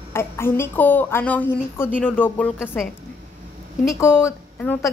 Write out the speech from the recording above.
Ay, hindi ko dinodouble kasi. Hindi ko, ano.